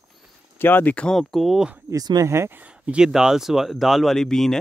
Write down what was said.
क्या दिखाऊं आपको, इसमें है ये दाल वाली बीन है।